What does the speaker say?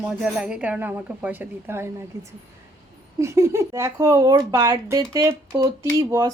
মজা লাগে, কারণ আমাকে পয়সা দিতে হয় না কিছু। দেখো ওর বার্থডেতে প্রতি বছর।